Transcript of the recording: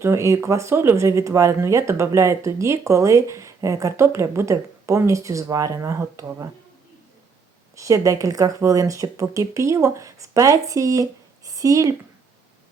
І квасолю вже відварену я додаю тоді, коли картопля буде повністю зварена, готова. Ще декілька хвилин, щоб покипіло, спеції, сіль.